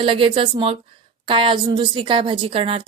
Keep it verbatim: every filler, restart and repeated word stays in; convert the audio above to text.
लगेचच मग काय अजून दुसरी काय भाजी करणार?